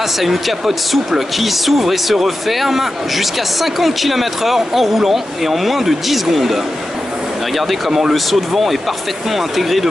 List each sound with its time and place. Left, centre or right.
0.2 s speech: centre